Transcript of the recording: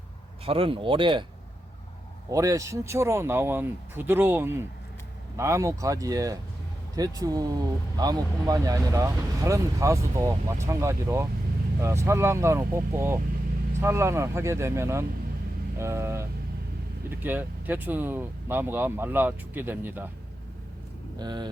다른 올해 신초로 나온 부드러운 나무 가지에 대추 나무뿐만이 아니라 다른 가수도 마찬가지로 산란관을 꽂고 산란을 하게 되면은 이렇게 대추나무가 말라 죽게 됩니다.